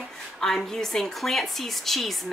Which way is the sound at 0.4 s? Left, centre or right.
Centre.